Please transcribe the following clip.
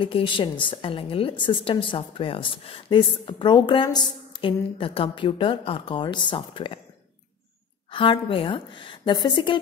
Applications അല്ലെങ്കിൽ system softwares. These programs in the computer are called software. Hardware, the physical